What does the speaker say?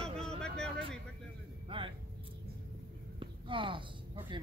No, back there already, back there already. All right. Ah, okay.